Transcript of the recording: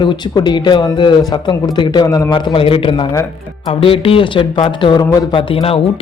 உச்சி கொட்டிக்கிட்டே வந்து சத்தம் கொடுத்துக்கிட்டே வந்து அந்த மரத்து மேலே ஏறிட்டு இருந்தாங்க. அப்படியே டீ எஸ்டேட் பார்த்துட்டு வரும்போது பார்த்தீங்கன்னா ஊட்டி.